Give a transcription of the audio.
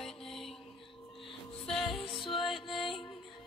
Face whitening.